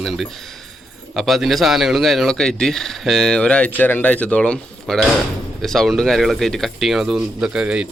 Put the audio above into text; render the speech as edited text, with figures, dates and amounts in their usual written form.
അപ്പോൾ അതിന്റെ സാധനങ്ങളും കാര്യങ്ങളൊക്കെ ആയിട്ട് ഒരാഴ്ച രണ്ടാഴ്ചത്തോളം ഇവിടെ സൗണ്ടും കാര്യങ്ങളൊക്കെ ആയിട്ട് കട്ട് ചെയ്യണതും ഇതൊക്കെ ആയിട്ട്.